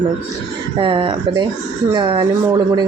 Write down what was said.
അപ്പോൾ ദേ ഞാനും മോളും കൂടി.